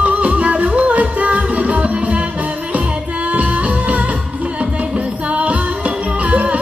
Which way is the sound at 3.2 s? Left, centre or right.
Right.